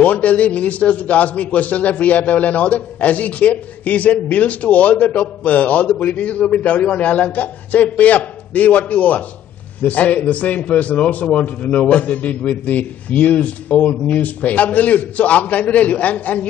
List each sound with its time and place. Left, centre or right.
0.0 s a man's voice: left